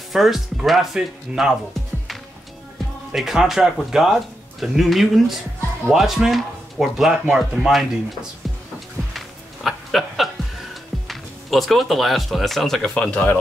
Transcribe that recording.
First graphic novel. A Contract with God, The New Mutants, Watchmen, or Black Mart, The Mind Demons? Let's go with the last one. That sounds like a fun title.